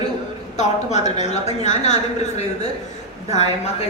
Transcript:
Thought മാത്രമേ ഉണ്ടായിരുന്നുള്ളൂ. അപ്പം ഞാൻ ആദ്യം പ്രിഫർ ചെയ്തത് ദായമ്മ.